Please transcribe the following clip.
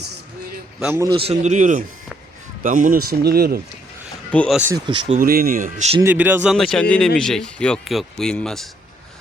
Ben bunu ısındırıyorum. Ben bunu ısındırıyorum. Bu asil kuş, bu buraya iniyor. Şimdi birazdan da kendi inemeyecek. Yok yok, bu inmez.